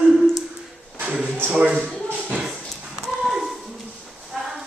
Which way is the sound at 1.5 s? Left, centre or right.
Right.